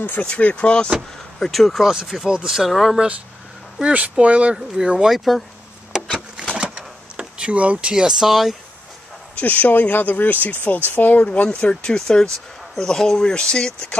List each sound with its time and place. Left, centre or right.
0.0 s speech: left
1.4 s speech: centre
1.9 s speech: centre
2.7 s speech: centre
3.8 s speech: right
4.6 s speech: centre
5.9 s a sound: centre
6.6 s power windows: centre
7.9 s speech: centre
9.4 s speech: left
11.4 s speech: centre